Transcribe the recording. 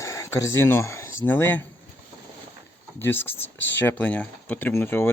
Корзину зняли. Диск зчеплення. Потрібно цього.